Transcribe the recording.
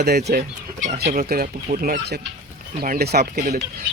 द्यायचं आहे. तर अशा प्रकारे आपण पूर्ण भांडे साफ केलेले आहेत.